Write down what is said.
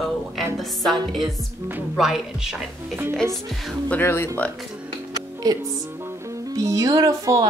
And the sun is bright and shining. If you guys literally look, it's beautiful.